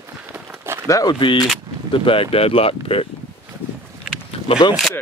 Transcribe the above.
That would be the Baghdad lockpick. My boomstick.